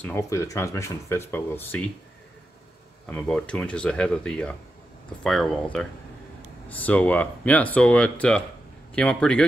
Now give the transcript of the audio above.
And hopefully the transmission fits, but we'll see. I'm about 2 inches ahead of the firewall there. So yeah, so it came out pretty good.